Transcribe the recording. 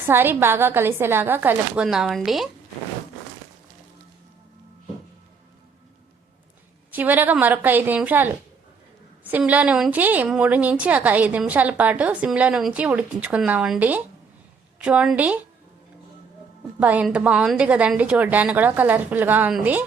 ఒకసారి బాగా కలిసేలాగా కలుపుకుందామండి. చివరగా మరొక 5 నిమిషాలు సిమ్లోనే ఉంచి 3 నుంచి ఒక 5 నిమిషాల పాటు సిమ్లోనే ఉంచి ఉడికించుకుందామండి. చూడండి, ఎంత బాగుంది కదండి, చూడడానికి కూడా కలర్ఫుల్గా ఉంది.